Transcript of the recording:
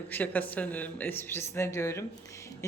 Şaka sanıyorum, esprisine diyorum.